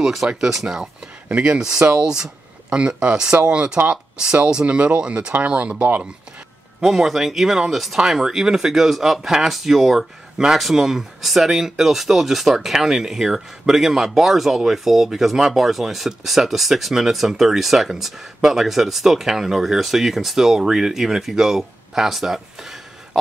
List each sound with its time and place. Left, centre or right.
0.0 s speech: centre; by 6.0 s right
6.8 s speech: centre